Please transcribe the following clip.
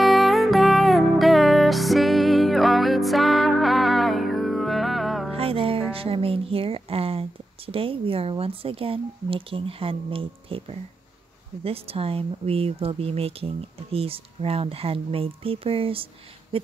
And under sea, oh, it's I who love. Hi there, Charmaine here, and today we are once again making handmade paper. This time we will be making these round handmade papers with